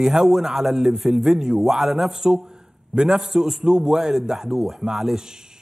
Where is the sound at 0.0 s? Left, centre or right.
Centre.